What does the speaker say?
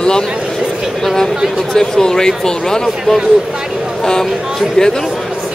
Lumped parameter conceptual rainfall runoff model together.